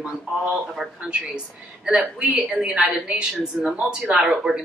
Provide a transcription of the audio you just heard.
Among all of our countries, and that we in the United Nations and the multilateral organizations.